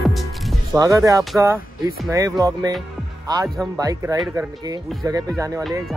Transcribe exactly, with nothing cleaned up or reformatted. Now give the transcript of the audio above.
स्वागत है आपका इस नए व्लॉग में। आज हम बाइक राइड करने के उस जगह पे जाने वाले हैं।